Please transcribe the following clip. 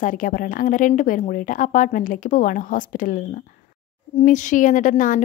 സംസാരിക്കാൻ പറയണം. അങ്ങനെ രണ്ടുപേരും കൂടിയിട്ട് അപ്പാർട്ട്മെൻറ്റിലേക്ക് പോവാണ് ഹോസ്പിറ്റലിൽ നിന്ന്. മിസ് she എന്നിട്ട് നാനു.